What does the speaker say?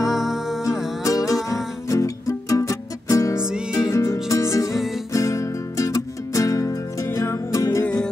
Sinto dizer que amo mesmo.